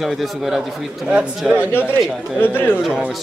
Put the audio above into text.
Avete superato i Fruit Ninja, lanciate, diciamo, verso